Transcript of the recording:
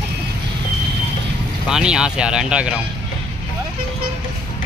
पानी यहाँ से आ रहा है अंडरग्राउंड।